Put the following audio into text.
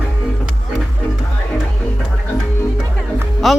Ang